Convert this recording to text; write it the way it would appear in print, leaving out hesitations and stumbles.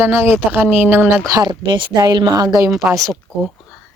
Nakita kaninang nag-harvest dahil maaga yung pasok ko.